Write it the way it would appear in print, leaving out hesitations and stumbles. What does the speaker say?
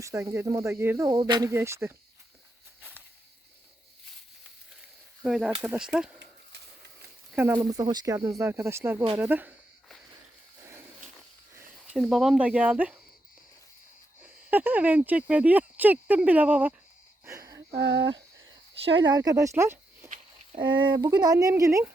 Uçtan girdim, o da girdi. O beni geçti. Böyle arkadaşlar. Kanalımıza hoş geldiniz arkadaşlar bu arada. Şimdi babam da geldi. Beni çekme diye çektim bile baba. Şöyle arkadaşlar. Bugün annemgilin.